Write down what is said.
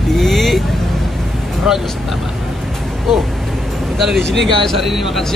Di Rojo Setapak. Oh, kita ada di sini guys hari ini makan siang.